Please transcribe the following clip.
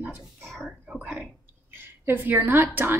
Another part, okay. If you're not done,